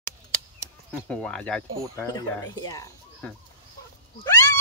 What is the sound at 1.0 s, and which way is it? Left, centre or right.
Speech, centre.